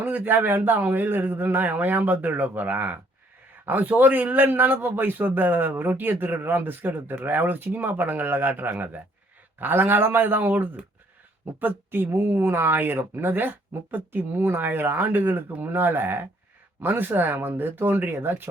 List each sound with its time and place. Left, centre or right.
0.0 s a man's voice: right